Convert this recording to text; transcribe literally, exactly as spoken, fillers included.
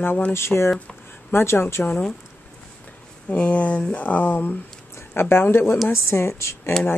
I want to share my junk journal, and um, I bound it with my cinch, and I